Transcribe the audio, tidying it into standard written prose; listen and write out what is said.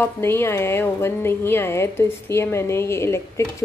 नहीं आया है, ओवन नहीं आया है, तो इसलिए मैंने ये इलेक्ट्रिक।